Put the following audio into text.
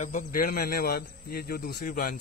लगभग 1.5 महीने बाद ये जो दूसरी ब्रांच।